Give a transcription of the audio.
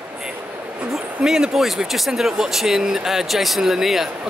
Me and the boys, we've just ended up watching Jason Lanier.